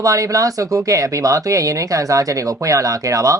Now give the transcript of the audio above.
ပါလီဖလားဆွတ်ခူးခဲ့အပြီးမှာသူ့ရဲ့ရင်တွင်းခံစားချက်တွေကိုဖွင့်ဟလာခဲ့တာပါ။